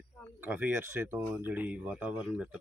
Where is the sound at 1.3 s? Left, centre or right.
Right.